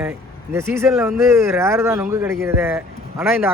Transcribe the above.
இந்த சீசனில் வந்து ரேர் தான் நொங்கு கிடைக்கிறது. ஆனால் இந்த